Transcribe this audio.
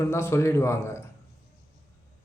தான் சொல்லிடுவாங்க.